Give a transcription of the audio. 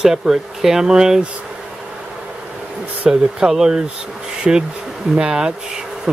Separate cameras, so the colors should match.